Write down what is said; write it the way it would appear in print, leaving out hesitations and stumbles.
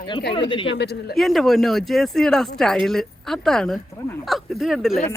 എന്റെ പൊന്നോ, ജേസിയുടെ സ്റ്റൈല് അതാണ്. ഇത് കണ്ടില്ലേ?